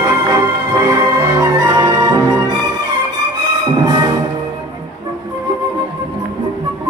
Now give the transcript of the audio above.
(no speech)